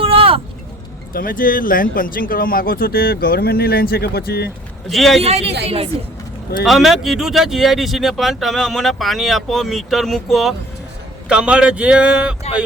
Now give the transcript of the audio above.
તમે જે line punching કરવા માંગો છો તે ગવર્મેન્ટની લાઈન છે કે પછી? જીઆઈડીસી. તો અમે કીધું છે જીઆઈડીસીને પણ, તમે અમને પાણી આપો, મીટર મૂકો, તમારે જે.